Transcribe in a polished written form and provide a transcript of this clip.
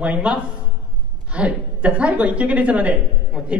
思います。はい、じゃあ最後1曲ですので、もう手